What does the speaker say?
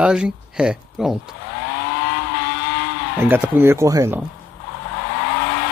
Ré, pronto. Aí engata primeiro correndo, ó.